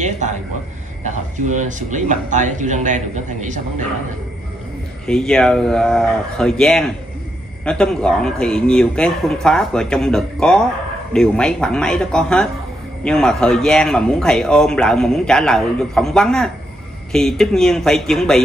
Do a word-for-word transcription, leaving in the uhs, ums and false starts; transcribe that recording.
Chế tài của là họ chưa xử lý mạnh tay, chưa răn đe được, thầy nghĩ sao vấn đề đó này? Thì giờ thời gian nó tóm gọn thì nhiều cái phương pháp ở trong đực có điều mấy khoảng mấy đó có hết, nhưng mà thời gian mà muốn thầy ôm lại mà muốn trả lời phỏng vấn á thì tất nhiên phải chuẩn bị.